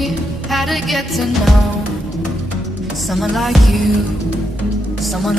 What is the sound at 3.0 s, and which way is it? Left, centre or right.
Music, centre.